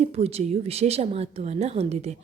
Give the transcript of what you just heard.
ಪೂಜೆಯು ವಿಶೇಷ ಮಹತ್ವವನ್ನು ಹೊಂದಿದೆ.